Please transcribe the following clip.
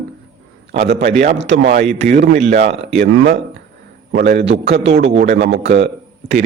അത് പര്യാപ്തമായി തീർന്നില്ല എന്ന് വളരെ ദുഃഖത്തോടുകൂടെ നമുക്ക്.